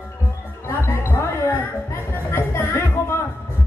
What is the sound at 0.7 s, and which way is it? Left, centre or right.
Music, left.